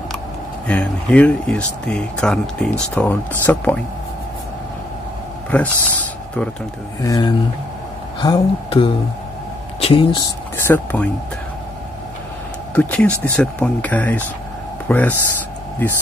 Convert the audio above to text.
And here is the currently installed set point. Press to return to and how to change the set point. To change the set point, guys, press this.